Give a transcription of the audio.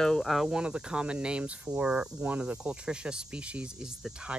So one of the common names for one of the Coltricia species is the